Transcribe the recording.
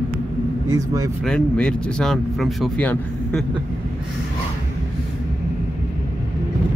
Is my friend Mir Jisan from Shopian.